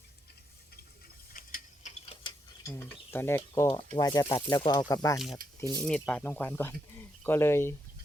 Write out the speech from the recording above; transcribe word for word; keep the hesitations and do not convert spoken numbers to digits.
อืมตอนแรกก็ว่าจะตัดแล้วก็เอากลับบ้านครับ ทีนี้มีดปาดน้องควานก่อน ก็เลย